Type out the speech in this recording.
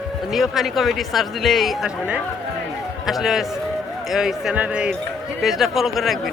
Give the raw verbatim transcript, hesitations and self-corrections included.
New funny comedy search দিলেই আসবে না? আসলে ওই চ্যানেল, এই পেজটা ফলো করে রাখবেন।